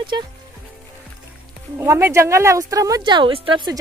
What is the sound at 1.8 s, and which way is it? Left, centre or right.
Speech, right.